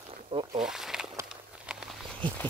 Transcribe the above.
Oh oh.